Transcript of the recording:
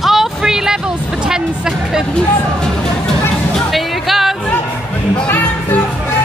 All three levels for 10 seconds. Here it goes.